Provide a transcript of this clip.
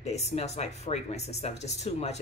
It smells like fragrance and stuff, just too much.